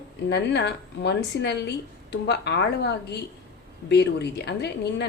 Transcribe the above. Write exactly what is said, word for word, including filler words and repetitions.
ನನ್ನ ಮನಸ್ಸಿನಲ್ಲಿ ತುಂಬ ಆಳವಾಗಿ ಬೇರೂರಿದೆಯಾ, ಅಂದರೆ ನಿನ್ನ.